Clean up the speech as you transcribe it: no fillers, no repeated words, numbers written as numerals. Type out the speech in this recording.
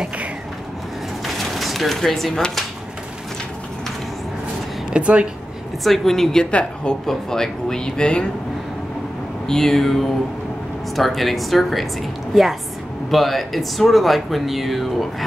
Stir crazy much? It's like when you get that hope of like leaving, you start getting stir crazy. Yes. But it's sort of like when you